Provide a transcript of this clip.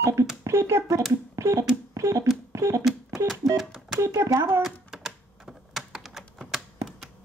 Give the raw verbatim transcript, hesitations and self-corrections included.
P P P P P P P P P W.